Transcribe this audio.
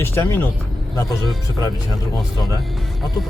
20 minut na to, żeby przeprawić się na drugą stronę. A tu